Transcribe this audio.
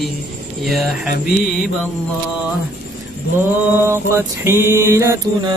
Ya Habib Allah, ضاقت حيلتنا.